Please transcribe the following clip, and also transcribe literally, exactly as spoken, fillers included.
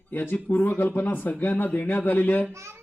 याची पूर्वकल्पना सगळ्यांना देण्यात आलेली आहे.